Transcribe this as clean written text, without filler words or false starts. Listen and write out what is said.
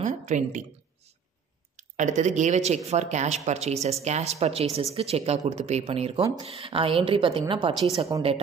20. அடுத்தது gave a cheque for cash purchases. Cash பர்ச்சேசஸ்க்கு செக்காக கொடுத்து பே பண்ணியிருக்கோம். என்ட்ரி பார்த்தீங்கன்னா பர்ச்சேஸ் அக்கௌண்ட்.